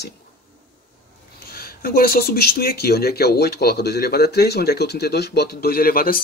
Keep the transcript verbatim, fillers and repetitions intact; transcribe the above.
cinco. Agora é só substituir aqui. Onde é que é o oito, coloca dois elevado a três. Onde é que é o trinta e dois, bota dois elevado a